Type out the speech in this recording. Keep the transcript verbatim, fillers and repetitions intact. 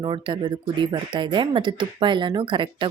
ನೋಡ್ತಾ ಇರ್ಬೋದು, ಕುದಿ ಬರ್ತಾ ಇದೆ ಮತ್ತು ತುಪ್ಪ ಎಲ್ಲನೂ ಕರೆಕ್ಟಾಗಿ.